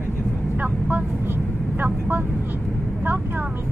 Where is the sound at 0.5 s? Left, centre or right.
Right.